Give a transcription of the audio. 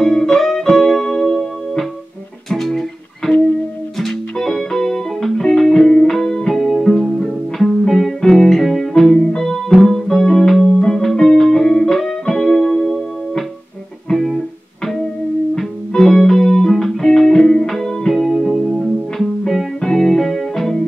(no speech)